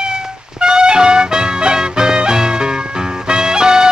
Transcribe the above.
(no speech)